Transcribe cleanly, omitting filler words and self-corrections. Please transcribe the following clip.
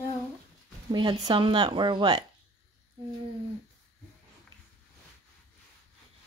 No. We had some that were what?